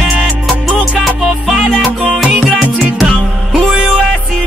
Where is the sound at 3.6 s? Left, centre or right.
Right.